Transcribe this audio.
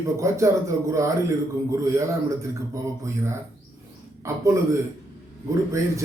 இப்போ கோச்சாரத்தில் குரு 6இல் இருக்கும் குரு 7ஆம் இடத்திற்கு போக போகிறார். அப்பொழுது குரு பெயர்ச்சி.